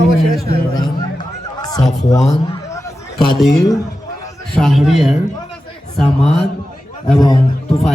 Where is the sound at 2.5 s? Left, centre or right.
Centre.